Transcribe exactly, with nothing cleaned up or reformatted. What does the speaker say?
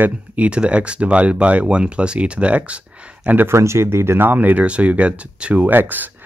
E to the x divided by one plus e to the x, and differentiate the denominator so you get two x.